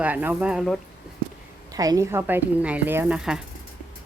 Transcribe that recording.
ว่าเนาะว่ารถ ไถนี่เข้าไปถึงไหนแล้วนะคะ